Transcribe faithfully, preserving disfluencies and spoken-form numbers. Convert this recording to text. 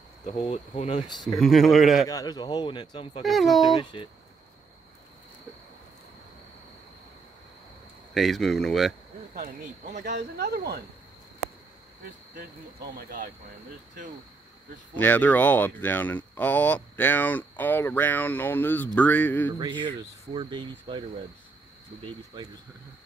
The whole whole nother circle. Look at that. Oh my God, there's a hole in it. Something fucking flew through Hello. this shit. Hey, he's moving away. This is kind of neat. Oh my God, there's another one. There's, there's, oh my God, Clan. There's two. There's four baby Yeah, they're all up, spiders. down, and all up, down, all around on this bridge. But right here, there's four baby spider webs. Two baby spiders.